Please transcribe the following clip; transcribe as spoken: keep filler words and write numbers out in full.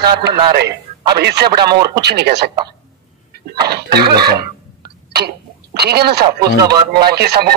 साथ में ना रहे। अब इससे बड़ा मैं और कुछ नहीं कह सकता। ठीक है साहब। ठीक ठीक है ना साहब? उसका बाद बाकी सबको।